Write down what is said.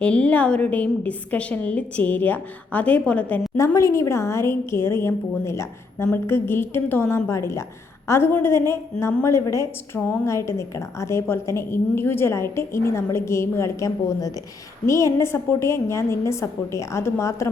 എല്ലാവരുടെയും ഡിസ്കഷനിൽ ചേരുക. അതേപോലെ തന്നെ നമ്മളിനി ഇവിടെ ആരെയും കെയർ ചെയ്യാൻ പോകുന്നില്ല. നമ്മൾക്ക് ഗിൽറ്റും തോന്നാൻ പാടില്ല. അതുകൊണ്ട് തന്നെ നമ്മളിവിടെ സ്ട്രോങ് ആയിട്ട് നിൽക്കണം. അതേപോലെ തന്നെ ഇൻഡിവിജ്വലായിട്ട് ഇനി നമ്മൾ ഗെയിം കളിക്കാൻ പോകുന്നത്. നീ എന്നെ സപ്പോർട്ട് ചെയ്യുക, ഞാൻ നിന്നെ സപ്പോർട്ട് ചെയ്യുക, അത് മാത്രം.